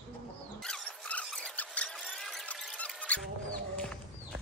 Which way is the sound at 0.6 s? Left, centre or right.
Centre.